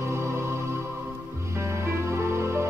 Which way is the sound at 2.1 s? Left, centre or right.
Right.